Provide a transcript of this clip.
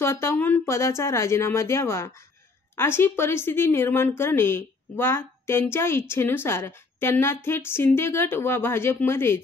स्वतःहून पदाचा राजीनामा द्यावा अशी परिस्थिती निर्माण करणे वा त्यांच्या इच्छेनुसार त्यांना थेट शिंदे गट वा भाजपमध्येच.